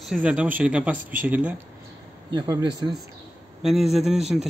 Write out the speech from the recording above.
Sizler de bu şekilde basit bir şekilde yapabilirsiniz. Beni izlediğiniz için